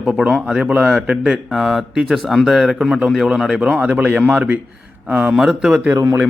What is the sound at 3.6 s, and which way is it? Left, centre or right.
A man's voice, right.